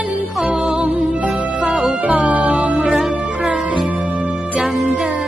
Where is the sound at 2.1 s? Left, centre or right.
Right.